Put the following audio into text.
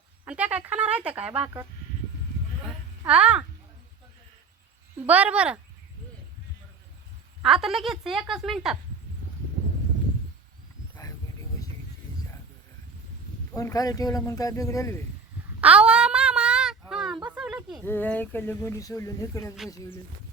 आणि त्या काय खाणार आहे त्या काय भाकर? हा, बर बर, आता लगेच एकच मिनिटात. काय गुंडी बसवायची? फोन खाली ठेवला म्हणून काय बिघडेल बे? आवा मामा, हा बसवलं की. हे इकडली गुंडी सोडली आणि इकडेच बसवली.